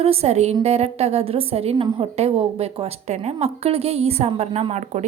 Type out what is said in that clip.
ಸರಿ, ಇಂಡೈರೆಕ್ಟಾಗಾದರೂ ಸರಿ, ನಮ್ಮ ಹೊಟ್ಟೆಗೆ ಹೋಗಬೇಕು ಅಷ್ಟೇ. ಮಕ್ಕಳಿಗೆ ಈ ಸಾಂಬಾರನ್ನ ಮಾಡಿಕೊಡಿ.